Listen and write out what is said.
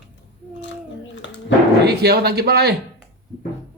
สีเขียวภาษาอังกฤษว่าอะไร